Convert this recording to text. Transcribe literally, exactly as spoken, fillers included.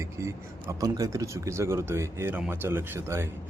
की आपण काहीतरी चुकीचं करतोय हे रमाच्या लक्षात आहे.